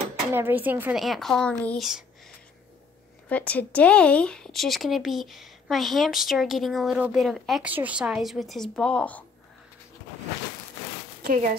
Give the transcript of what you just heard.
and everything for the ant colonies. But today, it's just going to be my hamster getting a little bit of exercise with his ball. Okay, guys.